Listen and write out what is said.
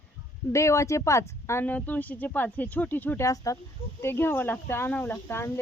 देवाचे 5 आणि तुळशीचे 5 हे छोटे छोटे असतात, ते घ्यावं लागतं, आणावं लागतं. आणले.